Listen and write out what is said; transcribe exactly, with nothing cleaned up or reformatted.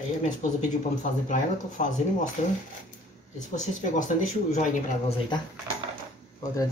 Aí a minha esposa pediu pra me fazer pra ela, tô fazendo e mostrando. E se você estiver gostando, deixa o joinha pra nós aí, tá?